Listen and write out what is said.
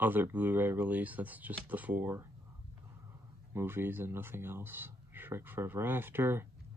Other Blu-ray release that's just the 4 movies and nothing else. Shrek Forever After.